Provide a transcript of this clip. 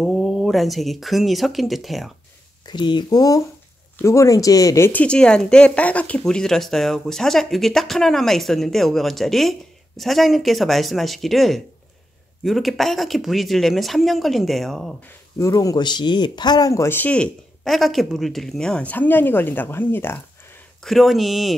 노란색이 금이 섞인 듯해요. 그리고 요거는 이제 레티지아인데 빨갛게 물이 들었어요. 그 사장, 이게 딱 하나 남아 있었는데 500원짜리. 사장님께서 말씀하시기를 요렇게 빨갛게 물이 들려면 3년 걸린대요. 요런 것이 파란 것이 빨갛게 물을 들면 3년이 걸린다고 합니다. 그러니.